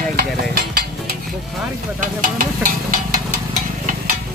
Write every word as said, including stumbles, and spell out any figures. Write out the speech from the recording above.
करे। बुखार की बता दे।